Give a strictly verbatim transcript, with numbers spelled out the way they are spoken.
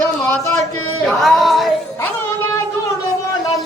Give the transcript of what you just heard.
మాతాకి. కనుల చూడు.